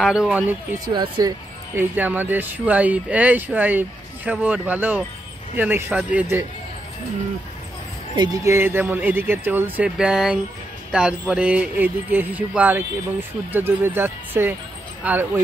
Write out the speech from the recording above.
আরো অনেক কিছু আছে। এই যে আমাদের সুয়াইব, এই সুয়াইব কি খবর, ভালো? অনেক এই যে এইদিকে যেমন এদিকে চলছে ব্যাংক, তারপরে এইদিকে শিশু পার্ক এবং সূর্য ডুবে যাচ্ছে। আর ওই।